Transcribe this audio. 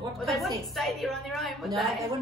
Well, they wouldn't stay there on their own, would they? They wouldn't.